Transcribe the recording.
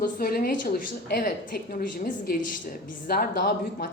Söylemeye çalıştım. Evet, teknolojimiz gelişti. Bizler daha büyük